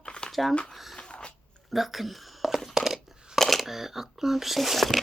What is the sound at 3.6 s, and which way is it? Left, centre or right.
Speech, centre.